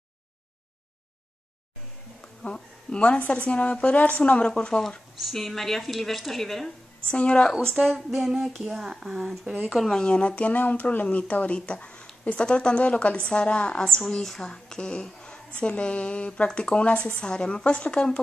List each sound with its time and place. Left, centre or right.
2.4 s a woman's voice: left
7.1 s speech: centre
7.8 s speech: centre
9.8 s a woman's voice: centre